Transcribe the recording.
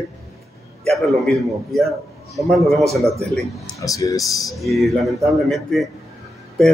Ya no es lo mismo, ya nomás lo vemos en la tele. Así es. Y lamentablemente, pero